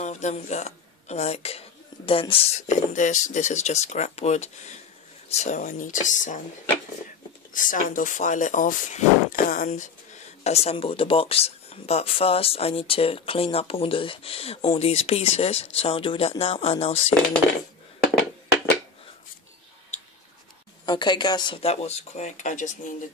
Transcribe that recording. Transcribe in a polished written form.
Some of them got like dents in this. This is just scrap wood, so I need to sand or file it off and assemble the box. But first I need to clean up all these pieces, so I'll do that now and I'll see you in a minute. Okay guys, so that was quick. I just needed